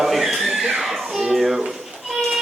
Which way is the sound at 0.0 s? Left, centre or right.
Centre.